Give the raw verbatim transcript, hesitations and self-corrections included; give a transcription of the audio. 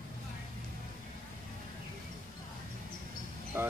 Uh,